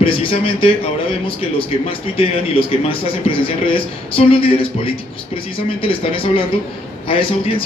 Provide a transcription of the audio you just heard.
Precisamente ahora vemos que los que más tuitean y los que más hacen presencia en redes son los líderes políticos. Precisamente le están hablando a esa audiencia.